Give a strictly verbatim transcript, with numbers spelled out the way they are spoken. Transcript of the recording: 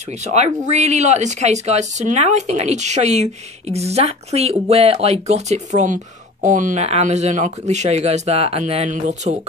So I really like this case, guys. So now I think I need to show you exactly where I got it from on Amazon. I'll quickly show you guys that, and then we'll talk.